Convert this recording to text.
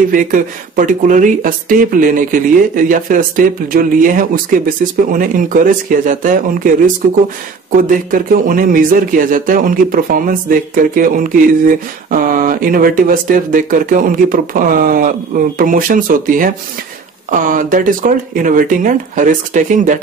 एक particularly step लेने के लिए या फिर स्टेप जो लिए हैं उसके बेसिस पे उन्हें इनकरेज किया जाता है, उनके रिस्क को देख करके उन्हें मेजर किया जाता है, उनकी परफॉर्मेंस देख करके, उनकी इनोवेटिव स्टेप देख करके उनकी प्रमोशंस होती है। That is called innovating and risk taking. That।